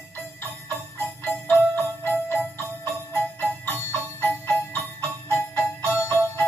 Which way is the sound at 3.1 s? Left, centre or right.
Left.